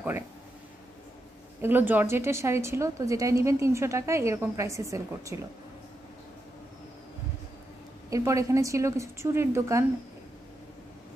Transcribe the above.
করে। এগুলো জর্জেটের শাড়ি ছিল, তো যেটাই নেবেন 300 টাকায় এরকম প্রাইসে সেল করছিল। এরপর এখানে ছিল কিছু চুড়ির দোকান।